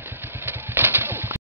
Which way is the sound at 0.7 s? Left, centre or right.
Right.